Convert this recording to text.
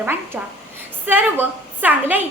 सर्वांच्या सर्व चांगल्या.